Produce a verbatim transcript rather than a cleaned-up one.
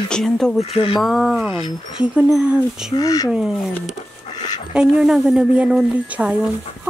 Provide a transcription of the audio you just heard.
Gentle with your mom. She's gonna have children. And you're not gonna be an only child.